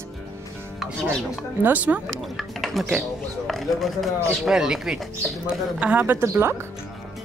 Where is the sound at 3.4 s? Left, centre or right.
Centre.